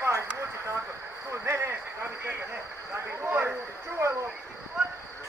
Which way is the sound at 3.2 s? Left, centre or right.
Right.